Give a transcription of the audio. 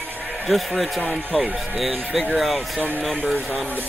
just for its own post and figure out some numbers on the